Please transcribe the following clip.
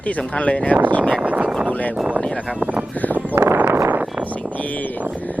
ที่สำคัญเลยนะครับ key man ก็คือคนดูแลวัวนี่แหละครับ เพราะว่า สิ่งที่